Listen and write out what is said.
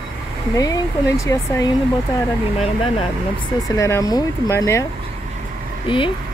Bem quando a gente ia saindo, botaram ali, mas não dá nada. Não precisa acelerar muito, mané. E